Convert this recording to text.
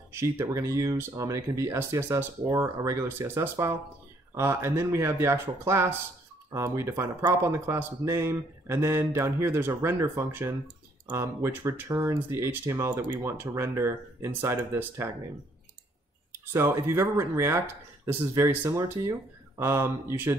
sheet that we're going to use, and it can be SCSS or a regular CSS file. And then we have the actual class. We define a prop on the class with name, and then down here there's a render function which returns the HTML that we want to render inside of this tag name. So if you've ever written React, this is very similar to you. You should